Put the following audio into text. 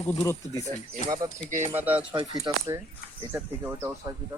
দূরত্ব দিচ্ছেন? এই মাথার থেকে এই মাথা 6 ফিট আছে, এটার থেকে ওইটাও 6 ফিট।